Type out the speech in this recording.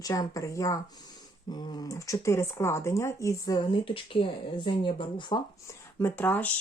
Джемпер я в 4 складення із ниточки Зенія Баруфа. Метраж.